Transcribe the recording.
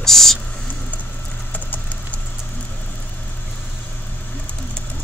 This.